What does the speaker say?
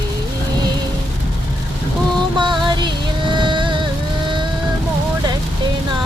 പൂമാരിയിൽ മൂടട്ടെ.